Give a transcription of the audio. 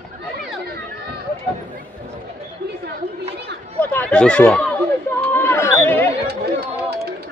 Joshua.